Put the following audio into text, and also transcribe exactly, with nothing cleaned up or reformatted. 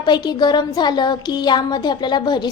पैकी गरम झालं की यामध्ये आपल्याला भजी.